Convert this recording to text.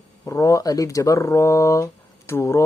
র আলিফ জবর র, তুর।